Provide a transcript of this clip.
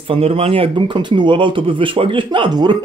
Normalnie jakbym kontynuował, to by wyszła gdzieś na dwór.